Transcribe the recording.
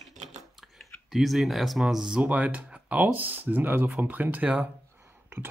Die sehen erstmal soweit aus. Sie sind also vom Print her total.